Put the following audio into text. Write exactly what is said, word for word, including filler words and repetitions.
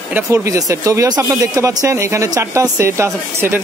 এটা ফোর পিসের সেট। তো ভিউয়ার্স, আপনারা দেখতে পাচ্ছেন এখানে চারটা সেট, সেটের।